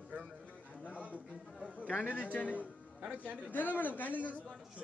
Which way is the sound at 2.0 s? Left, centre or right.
Left.